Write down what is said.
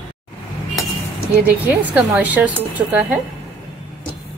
ये देखिए, इसका मॉइस्चर सूख चुका है।